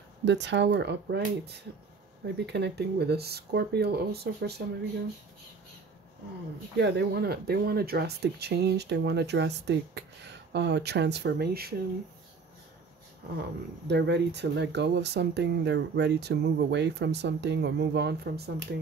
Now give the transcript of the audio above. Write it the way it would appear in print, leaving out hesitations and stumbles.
The Tower upright. Might be connecting with a Scorpio also for some of you. Yeah, they want a drastic change. They want a drastic transformation. They're ready to let go of something. They're ready to move away from something or move on from something.